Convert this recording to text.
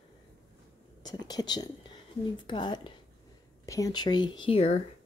To the kitchen. And you've got pantry here.